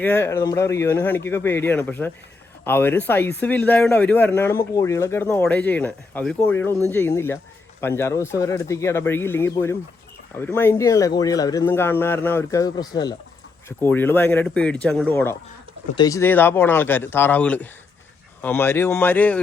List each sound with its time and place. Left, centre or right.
0.0 s speech: centre